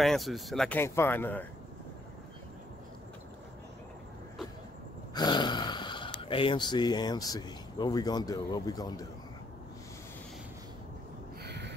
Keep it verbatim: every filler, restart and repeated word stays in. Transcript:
Answers, and I can't find none. A M C, A M C. What we gonna do? What we gonna do?